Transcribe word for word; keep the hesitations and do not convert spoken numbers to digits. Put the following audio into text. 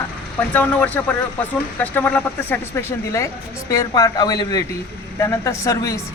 पंचावन्न वर्षापासून कस्टमरला फक्त सॅटिस्फॅक्शन दिलं आहे, spare part availability, त्यानंतर सर्व्हिस.